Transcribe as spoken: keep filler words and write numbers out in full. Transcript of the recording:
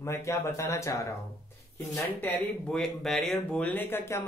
मैं क्या बताना चाह रहा हूं कि non tariff barrier बोलने का क्या।